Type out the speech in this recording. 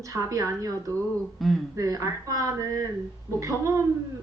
잡이 아니어도 음, 네, 알바는 뭐 경험.